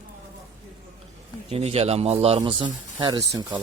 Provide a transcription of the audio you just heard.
Yeni gələn mallarımızın hər risunkaları.